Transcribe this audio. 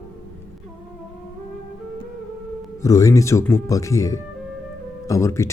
রোহিণী চোখ মুখ পাকিয়ে আমার পিঠে।